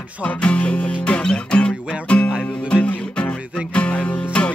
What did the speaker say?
Fall closer together everywhere. I will be with you, everything I will do for.